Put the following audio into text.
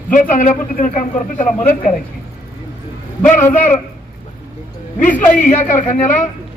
जो चांगल्या पद्धतीने काम करतो त्याला मदत करायची. 2020 लाही या कारखान्याला.